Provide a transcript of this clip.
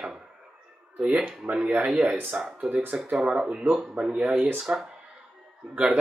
तो ये बन गया है ये ऐसा। तो देख सकते हो हमारा उल्लू बन गया है ये, इसका गर्दन।